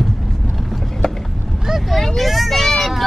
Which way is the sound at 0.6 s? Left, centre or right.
Centre.